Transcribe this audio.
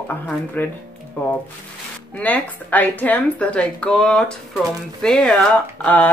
100 bob. Next items that I got from there are